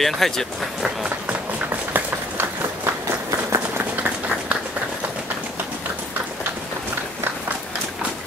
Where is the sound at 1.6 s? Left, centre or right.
Right.